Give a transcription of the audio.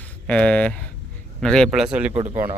நிறைய பிள்ளை சொல்லி போட்டு போனோம்.